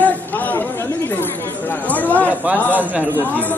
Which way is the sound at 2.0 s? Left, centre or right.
Left.